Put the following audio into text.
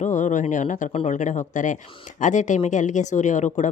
ರೋಹಿಣಿ ಅವ್ರನ್ನ ಕರ್ಕೊಂಡು ಒಳಗಡೆ ಹೋಗ್ತಾರೆ. ಅದೇ ಟೈಮಿಗೆ ಅಲ್ಲಿಗೆ ಸೂರ್ಯ ಅವರು ಕೂಡ.